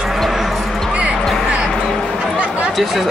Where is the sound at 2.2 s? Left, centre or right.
Right.